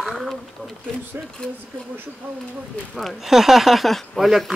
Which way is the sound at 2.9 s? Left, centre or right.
Centre.